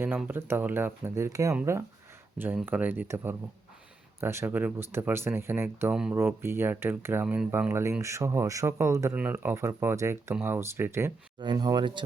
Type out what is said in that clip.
এই নাম্বারে, তাহলে আপনাদেরকে আমরা জয়েন করাই দিতে পারবো। তো আশা করি বুঝতে পারছেন, এখানে একদম রবি, এয়ারটেল, গ্রামীণ, বাংলালিংক সহ সকল ধরনের অফার পাওয়া যায় একদম হাউস রেটে। জয়েন হওয়ার ইচ্ছা।